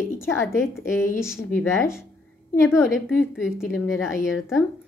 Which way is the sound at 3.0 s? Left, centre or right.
Centre.